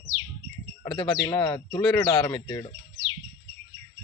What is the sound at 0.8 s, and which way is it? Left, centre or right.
Speech, centre.